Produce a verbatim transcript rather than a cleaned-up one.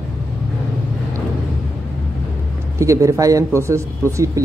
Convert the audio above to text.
ठीक है, verify and process proceed पे।